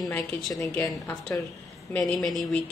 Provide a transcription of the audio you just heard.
In my kitchen again after many, many weeks.